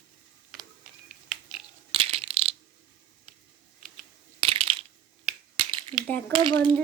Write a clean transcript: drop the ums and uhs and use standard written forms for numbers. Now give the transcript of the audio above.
দেখো বন্ধু।